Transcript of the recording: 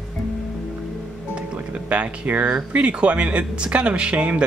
Take a look at the back here. Pretty cool. I mean, it's kind of a shame that